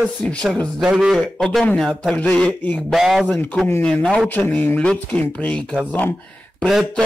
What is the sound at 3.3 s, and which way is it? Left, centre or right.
Speech, left.